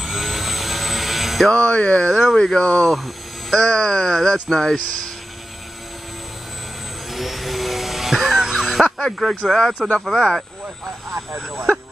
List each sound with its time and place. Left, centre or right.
0.0 s jet engine: centre
1.5 s speech: centre
2.0 s speech: centre
2.3 s speech: centre
3.0 s a sound: centre
3.6 s speech: centre
7.1 s vacuum cleaner: centre
8.9 s speech: centre
11.1 s speech: centre